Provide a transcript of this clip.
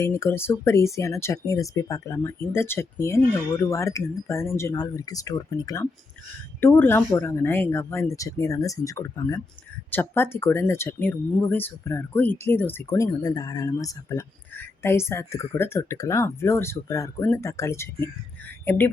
இன்றைக்கி ஒரு சூப்பர் ஈஸியான சட்னி ரெசிபி பார்க்கலாமா? இந்த சட்னியை நீங்கள் ஒரு வாரத்துலேருந்து 15 நாள் வரைக்கும் ஸ்டோர் பண்ணிக்கலாம். டூர்லாம் போகிறாங்கன்னா எங்கள் அம்மா இந்த சட்னி தாங்க செஞ்சு கொடுப்பாங்க. சப்பாத்தி கூட இந்த சட்னி ரொம்பவே சூப்பராக இருக்கும். இட்லி தோசைக்கும் நீங்கள் வந்து தாராளமாக சாப்பிட்லாம். தயிர் சாதத்துக்கு கூட தொட்டுக்கலாம். அவ்வளோ ஒரு சூப்பராக இருக்கும் இந்த தக்காளி சட்னி. எப்படி